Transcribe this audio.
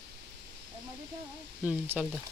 चालतं.